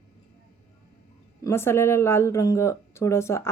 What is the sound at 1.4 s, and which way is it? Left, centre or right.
Speech, centre.